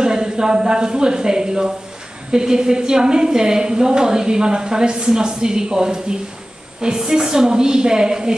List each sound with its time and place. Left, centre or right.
0.0 s a woman's voice: centre